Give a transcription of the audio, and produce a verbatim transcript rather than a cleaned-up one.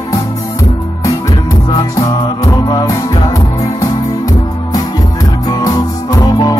Bym zaczarował świat i tylko z tobą.